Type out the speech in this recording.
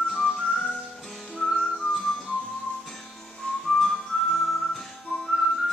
(no speech)